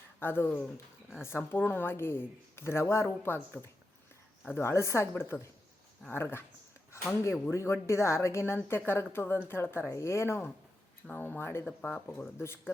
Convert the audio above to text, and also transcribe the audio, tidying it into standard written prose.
ಅದು ಸಂಪೂರ್ಣವಾಗಿ ದ್ರವ ರೂಪ ಆಗ್ತದೆ, ಅದು ಅಳಸಾಗಿಬಿಡ್ತದೆ ಅರ್ಗ. ಹಾಗೆ ಉರಿಗೊಡ್ಡಿದ ಅರಗಿನಂತೆ ಕರಗ್ತದೆ ಅಂತ ಹೇಳ್ತಾರೆ. ಏನು ನಾವು ಮಾಡಿದ ಪಾಪಗಳು.